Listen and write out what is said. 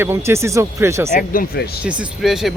এবং চেসিসও ফ্রেশ আছে। একদম fresh. Chassis fresh.